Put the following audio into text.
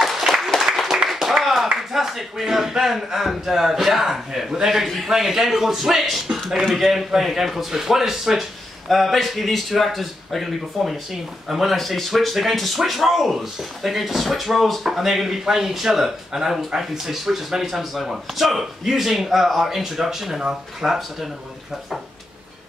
Ah, fantastic. We have Ben and Dan here. Well, they're going to be playing a game called Switch. They're going to be playing a game called Switch. What is Switch? Basically, these two actors are going to be performing a scene, and when I say switch, they're going to switch roles. They're going to switch roles, and they're going to be playing each other. And I can say switch as many times as I want. So, using our introduction and our claps, I don't know why the claps are.